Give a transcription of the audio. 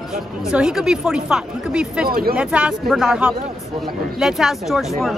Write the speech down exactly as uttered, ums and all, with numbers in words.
So he could be forty-five, he could be fifty. Let's ask Bernard Hopkins. Let's ask George Foreman.